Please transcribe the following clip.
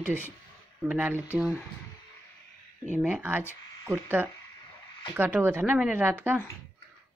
बना लेती हूँ। ये मैं आज कुर्ता काटा हुआ था ना मैंने रात का।